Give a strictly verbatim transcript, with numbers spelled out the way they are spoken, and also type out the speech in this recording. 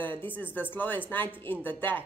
Uh, this is the slowest knight in the deck.